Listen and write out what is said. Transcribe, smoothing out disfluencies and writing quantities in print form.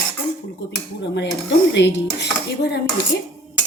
একদম ফুলকপি পুর আমার একদম রেডি। এবার আমি একে